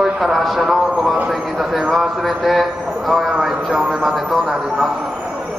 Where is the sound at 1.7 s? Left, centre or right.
Centre.